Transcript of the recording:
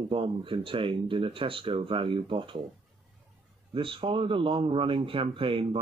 Bomb contained in a Tesco value bottle. This followed a long-running campaign by